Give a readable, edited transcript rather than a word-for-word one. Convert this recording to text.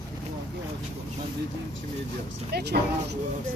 Mən dediyim kimi eləyərsən. Bəlkə.